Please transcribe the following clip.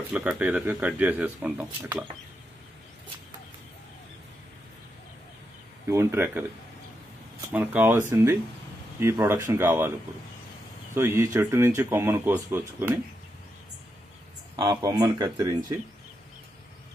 ఇట్లా కట్ అయ్యేటట్టుగా కట్ చేసేసుకుంటాం. ఇట్లా ఈ ఒంటి రెక్కది మనకు కావాల్సింది ఈ ప్రొడక్షన్ కావాలి ఇప్పుడు. సో ఈ చెట్టు నుంచి కొమ్మను కోసుకొచ్చుకొని ఆ కొమ్మను కత్తిరించి.